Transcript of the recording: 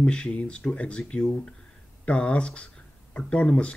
Machines to execute tasks autonomously.